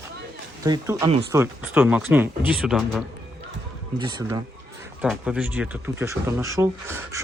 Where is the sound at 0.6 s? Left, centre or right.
Centre.